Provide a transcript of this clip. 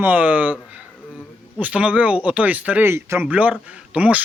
Установив отой старий трамблер, тому що.